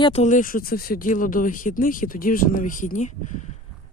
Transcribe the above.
Я то лишу це все діло до вихідних і тоді вже на вихідні.